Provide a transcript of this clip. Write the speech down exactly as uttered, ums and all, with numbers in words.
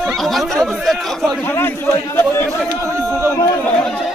Abantu guseka.